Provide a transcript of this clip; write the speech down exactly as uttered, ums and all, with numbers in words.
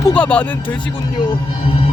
포가 많은 돼지군요.